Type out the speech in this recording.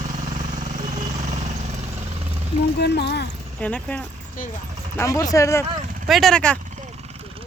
உங்களுக்கு வேணுமா? எனக்கு வேணும். நம்ம ஊர் சைடு தான். போயிட்டேனக்கா.